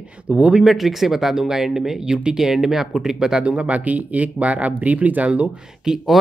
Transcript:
तो वो भी मैं ट्रिक से बता दूंगा एंड में, यूटी के एंड में आपको ट्रिक बता दूंगा। बाकी एक बार आप ब्रीफली जान लो कि।